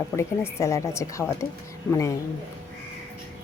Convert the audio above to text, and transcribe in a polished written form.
তারপর এখানে স্যালাড আছে খাওয়াতে, মানে।